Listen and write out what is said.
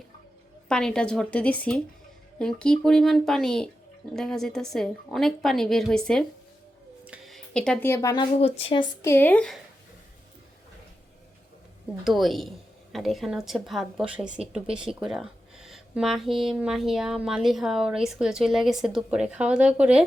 পানিটা ঝরতে দিছি। কি পরিমাণ পানি দেখা যাইতেছে, অনেক পানি বের হয়েছে। এটা দিয়ে বানাবো হচ্ছে আজকে দই। আর এখানে হচ্ছে ভাত বসাইছি একটু বেশি করে। মাহি, মাহিয়া, মালিহা ওরা স্কুলে চলে গেছে দুপুরে খাওয়া দাওয়া করে।